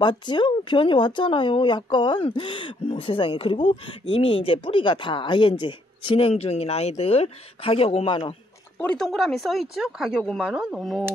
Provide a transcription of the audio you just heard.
맞죠? 변이 왔잖아요. 약간. 어머 세상에. 그리고 이미 이제 뿌리가 다 ING 진행 중인 아이들 가격 5만원. 뿌리 동그라미 써있죠? 가격 5만원. 어머.